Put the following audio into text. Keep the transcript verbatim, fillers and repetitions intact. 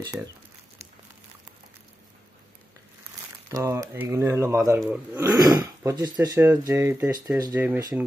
তো এইগুলি হলো মাদারবোর্ড। পঁচিশ তেইশের যে তেইশ তেইশ যে মেশিন।